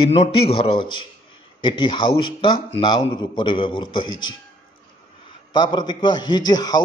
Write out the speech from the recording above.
ତିନୋଟି ଘର ଅଛି। ଏଠି ହାଉସଟା ନାଉନ୍ ରୂପରେ ବ୍ୟବହୃତ ହେଇଛି। ତାପରେ ଦେଖିବା, his house.